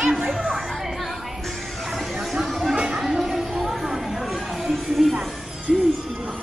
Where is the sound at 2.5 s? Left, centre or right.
Centre.